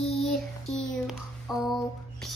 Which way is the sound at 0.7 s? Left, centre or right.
Centre.